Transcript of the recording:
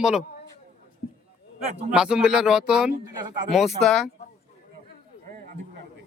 বলো। মাসুম বিল্লাহ, রতন, মোস্তা।